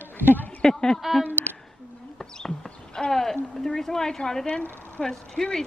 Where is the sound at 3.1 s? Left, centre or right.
Centre.